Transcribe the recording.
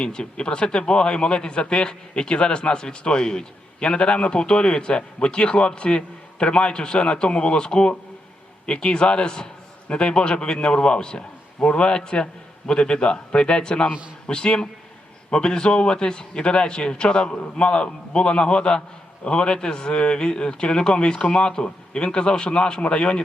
І просити Бога і молитись за тих, які зараз нас відстоюють. Я недаремно повторюю це, бо ті хлопці тримають усе на тому волоску, який зараз, не дай Боже, би він не урвався. Бо урветься, буде біда. Прийдеться нам усім мобілізовуватись. І, до речі, вчора була нагода говорити з керівником військкомату, і він казав, що в нашому районі.